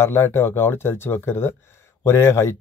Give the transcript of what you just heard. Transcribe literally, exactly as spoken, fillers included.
പാരലായിട്ട് വെക്കാവുള്ളൂ, ചരിച്ച് വെക്കരുത്. ഒരേ ഹൈറ്റ്.